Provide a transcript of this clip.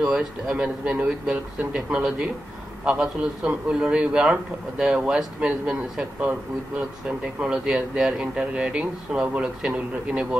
Waste management with blockchain technology. Aakar Solution will revamp the waste management sector with blockchain technology as they are integrating blockchain will enable.